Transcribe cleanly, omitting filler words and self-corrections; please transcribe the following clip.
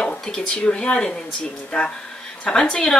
어떻게 치료를 해야 되는지입니다. 자반증이라고